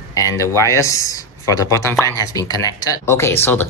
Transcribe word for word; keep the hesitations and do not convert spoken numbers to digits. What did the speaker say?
And the wires for the bottom fan has been connected. Okay, so the